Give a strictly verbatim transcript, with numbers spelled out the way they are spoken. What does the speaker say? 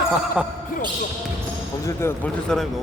필요 없어. 던질 때 던질 사람이 너무.